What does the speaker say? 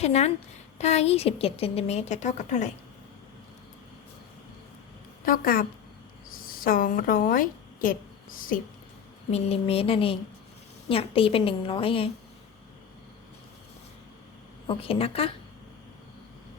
ฉะนั้นถ้า 27 เซนติเมตรจะเท่ากับเท่าไหร่ เท่ากับ 270 มิลลิเมตรนั่นเอง เนี่ยตีเป็น 100 ไง โอเคนะคะ